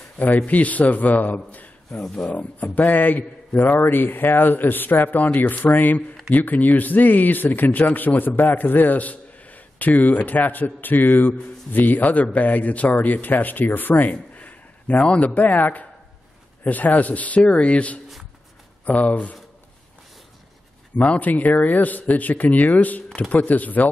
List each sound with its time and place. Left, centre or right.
0.5 s speech: left
1.9 s speech: centre
2.3 s a man's voice: left
21.0 s speech: left